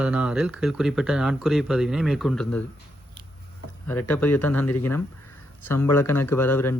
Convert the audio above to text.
16இல் கீழ் குறிப்பிட்ட நாட்குறிப்பு பதிவினை மேற்கொண்டிருந்தது. ரெட்டப்பதிவை தான் தந்திருக்கணும். சம்பள கணக்கு வரவு.